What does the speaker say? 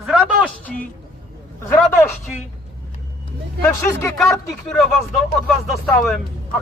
Z radości te wszystkie kartki, które od was dostałem, a